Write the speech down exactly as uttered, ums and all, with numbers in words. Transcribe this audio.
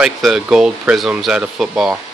Like the gold prisms out of football.